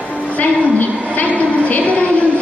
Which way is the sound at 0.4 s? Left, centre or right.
Left.